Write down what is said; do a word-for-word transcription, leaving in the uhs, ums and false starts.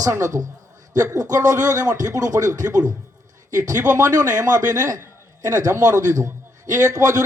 વાસણ નતું. એક ઉકરડો જોયો તો એમાં ઠીબડું પડ્યું, ઠીબડું. એ ઠીબ માન્યું ને એમાં બેને એને જમવાનું દીધું. એ એક બાજુ.